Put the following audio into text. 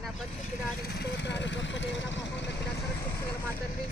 పరిశుద్ధుడా, నీకు స్తోత్రాలు. గొప్ప దేవుడా, మహోన్నతుడా, సర్వశక్తిగల మా తండ్రి.